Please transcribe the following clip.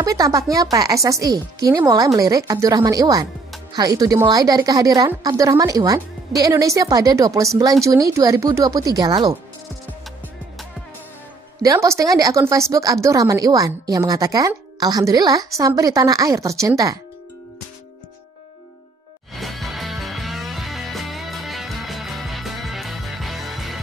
Tapi tampaknya PSSI kini mulai melirik Abdurrahman Iwan. Hal itu dimulai dari kehadiran Abdurrahman Iwan di Indonesia pada 29 Juni 2023 lalu. Dalam postingan di akun Facebook Abdurrahman Iwan, ia mengatakan, "Alhamdulillah sampai di tanah air tercinta."